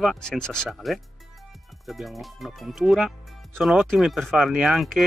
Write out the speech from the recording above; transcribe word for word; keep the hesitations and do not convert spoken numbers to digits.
Senza sale. Qui abbiamo una puntura. Sono ottimi per farli anche.